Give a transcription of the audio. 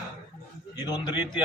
ಇದೊಂದು ರೀತಿಯ.